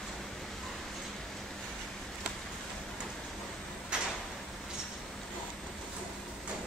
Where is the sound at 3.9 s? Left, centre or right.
Centre.